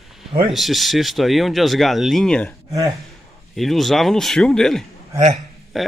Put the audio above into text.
Oi? Esse cesto aí onde as galinhas. É. Ele usava nos filmes dele. É.